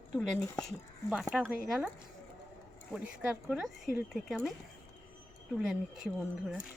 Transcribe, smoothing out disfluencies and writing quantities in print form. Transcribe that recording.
তুলে নিচ্ছি। বাটা হয়ে গেল, পরিষ্কার করে শিল থেকে আমি তুলে নিচ্ছি বন্ধুরা।